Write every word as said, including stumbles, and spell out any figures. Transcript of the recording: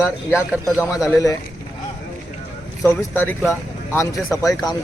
याकरता जमा झालेले आहे. सव्वीस तारीखला आमचे सफाई काम.